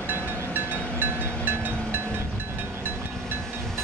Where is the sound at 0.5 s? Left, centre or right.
Right.